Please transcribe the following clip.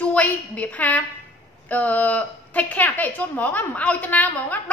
ជួយរបៀបថា take care អតិថិជនហ្មងមិនឲ្យទៅណាហ្មង។